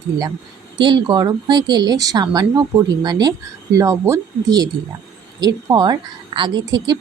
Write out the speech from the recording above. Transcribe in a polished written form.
দিলাম। তেল গরম হয়ে গেলে সামান্য পরিমাণে লবণ দিয়ে দিলাম। এরপর আগে থেকে।